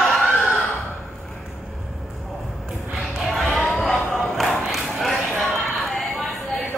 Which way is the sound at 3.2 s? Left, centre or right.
Centre.